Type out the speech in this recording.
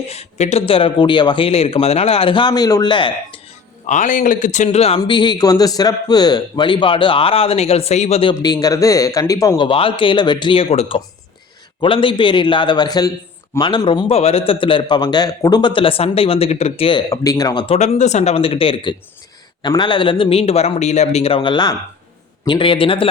பெற்றுத்தரக்கூடிய வகையில் இருக்கும். அதனால் அருகாமையில் உள்ள ஆலயங்களுக்கு சென்று அம்பிகைக்கு வந்து சிறப்பு வழிபாடு ஆராதனைகள் செய்வது அப்படிங்கிறது கண்டிப்பாக உங்கள் வாழ்க்கையில் வெற்றியை கொடுக்கும். குழந்தை பேர் இல்லாதவர்கள், மனம் ரொம்ப வருத்தத்தில் இருப்பவங்க, குடும்பத்தில் சண்டை வந்துக்கிட்டு இருக்கு அப்படிங்கிறவங்க, தொடர்ந்து சண்டை வந்துக்கிட்டே இருக்கு, நம்மளால் அதுலேருந்து மீண்டு வர முடியல அப்படிங்கிறவங்கெல்லாம் இன்றைய தினத்தில்.